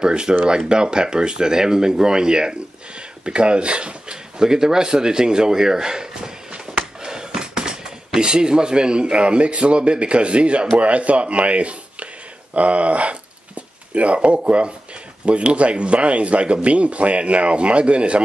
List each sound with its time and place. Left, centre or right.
0.0 s speech: right
4.4 s a man's voice: right